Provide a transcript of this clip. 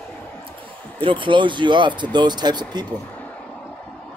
It'll close you off to those types of people.